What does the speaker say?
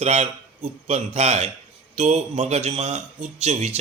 ઉત્પન્ન થાય તો મગજમાં ઉચ્ચ વિચાર.